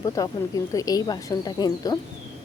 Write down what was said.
তখন কিন্তু এই বাসনটা কিন্তু।